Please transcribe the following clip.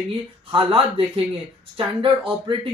हालात देखेंगे, standard operating.